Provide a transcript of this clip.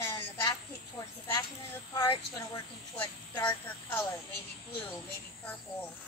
And the back, towards the back end of the car, it's going to work into a darker color, maybe blue, maybe purple.